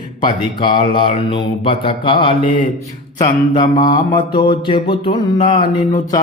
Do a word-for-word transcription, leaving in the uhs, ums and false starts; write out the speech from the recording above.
పది కాలాలను బతకాలే. చందమామతో చెబుతున్నా నిన్ను.